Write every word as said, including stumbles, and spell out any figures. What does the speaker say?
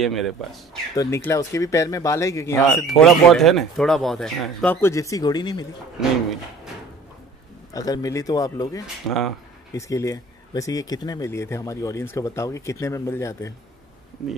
है मेरे पास। तो निकला उसके भी पैर में बाल है, क्योंकि यहाँ से थोड़ा बहुत है ना, थोड़ा बहुत है। हाँ। तो आपको जिप्सी घोड़ी नहीं मिली? नहीं मिली। अगर मिली तो आप लोगे? हाँ। इसके लिए वैसे ये कितने में लिए थे, हमारी ऑडियंस को बताओगे कितने में मिल जाते हैं?